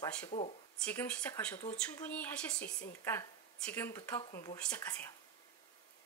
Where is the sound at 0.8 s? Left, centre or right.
Centre.